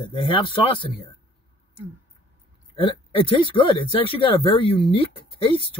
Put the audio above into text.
They have sauce in here. And it tastes good. It's actually got a very unique taste to